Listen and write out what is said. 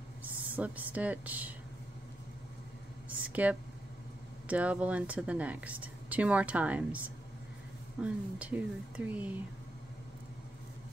Slip stitch, skip, double into the next. 2 more times. 1, 2, 3.